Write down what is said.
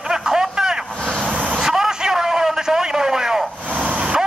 変わってないよ。素晴らしい世の中なんでしょ、今のお前よ。